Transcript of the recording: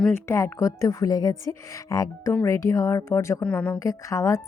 মিল্কটা add করতে ভুলে গেছি। একদম রেডি হওয়ার পর যখন মামামকে খাওয়াচ্ছি।